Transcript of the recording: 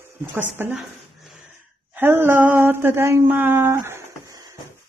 Bukas pala. Hello, Tadaima.